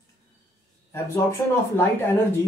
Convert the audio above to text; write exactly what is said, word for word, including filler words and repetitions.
Absorption of light energy.